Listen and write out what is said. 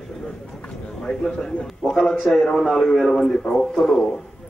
1,24,000 మంది ప్రవక్తలు.